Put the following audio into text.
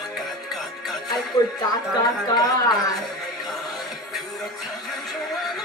I forgot, God, God.